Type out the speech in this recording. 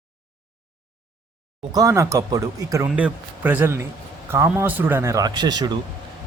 ఒకానొకప్పుడు ఇక్కడ ఉండే ప్రజల్ని కామాసురుడు అనే రాక్షసుడు